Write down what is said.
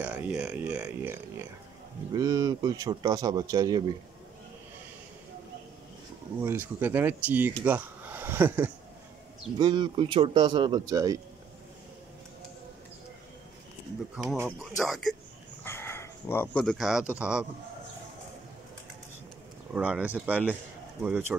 ये बिल्कुल छोटा सा बच्चा है जी अभी, वो जिसको कहते हैं ना चीक का, बिल्कुल छोटा सा बच्चा है। दिखाऊं आपको जाके, वो आपको दिखाया तो था उड़ाने से पहले, वो जो छोटा।